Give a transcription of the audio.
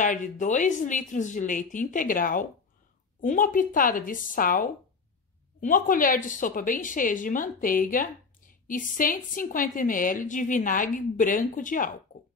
De 2 litros de leite integral, uma pitada de sal, uma colher de sopa bem cheia de manteiga e 150 ml de vinagre branco de álcool.